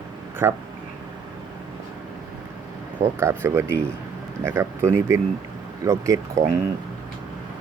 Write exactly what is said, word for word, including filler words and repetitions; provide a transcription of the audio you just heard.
ครับ ขอกราบสวัสดีนะครับ ตัวนี้เป็นล็อกเก็ตของ